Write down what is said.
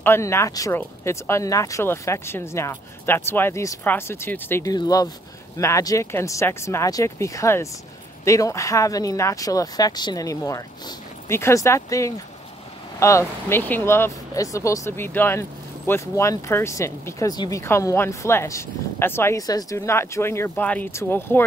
Unnatural. It's unnatural affections now. That's why these prostitutes, they do love magic and sex magic, because they don't have any natural affection anymore. Because that thing of making love is supposed to be done with one person, because you become one flesh. That's why he says, do not join your body to a whore.